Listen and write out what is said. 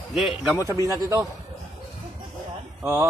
Hindi, gamot sa binat ito. Oo.